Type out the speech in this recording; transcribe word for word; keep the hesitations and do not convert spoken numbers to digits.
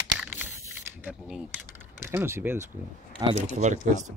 Di vernice. Perché non si vede, scusa? Ah, devo cavare questo.